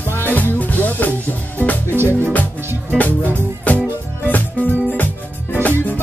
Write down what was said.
Bayou Brothers, they check her out when she come around. She